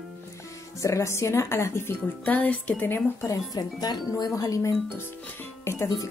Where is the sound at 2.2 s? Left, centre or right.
Left.